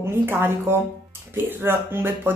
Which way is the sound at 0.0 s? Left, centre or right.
Right.